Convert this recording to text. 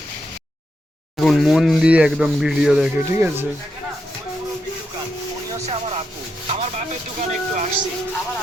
দেখুন মন দিয়ে একদম ভিডিও দেখে, ঠিক আছে। উনি হচ্ছে আমার আপু। আমার বাপের দোকানে একটু আসছি। আমার।